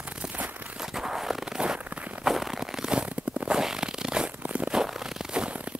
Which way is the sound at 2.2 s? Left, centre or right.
Centre.